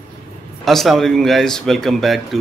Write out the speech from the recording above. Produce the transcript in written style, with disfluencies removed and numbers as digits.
अस्सलाम वालेकुम guys, welcome back to